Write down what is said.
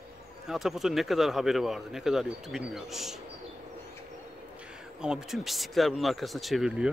Yani Ahtapot'un ne kadar haberi vardı, ne kadar yoktu bilmiyoruz. Ama bütün pislikler bunun arkasına çevriliyor.